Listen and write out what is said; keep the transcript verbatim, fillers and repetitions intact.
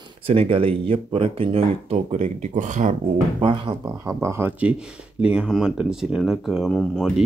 Sénégalais yi yëpp rek ñoo ngi toog rek di ko xaar bu baax a baax a baax ci li nga xamante ne si ne nag moom moo di.